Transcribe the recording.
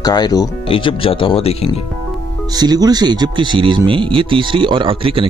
Cairo, Egypt जाता हुआ देखेंगे। सिलीगुड़ी से इजिप्ट की सीरीज में ये तीसरी और आखिरी।